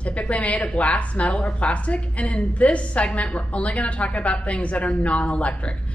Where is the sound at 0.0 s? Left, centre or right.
Left.